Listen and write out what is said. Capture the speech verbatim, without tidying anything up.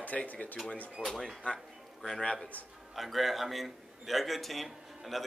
Take to get two wins in Fort Wayne? Ah, Grand Rapids. I'm Grand. I mean, they're a good team. Another.